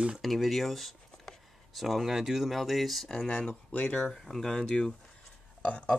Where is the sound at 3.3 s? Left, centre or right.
Left.